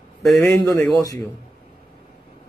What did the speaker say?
Tremendo negocio.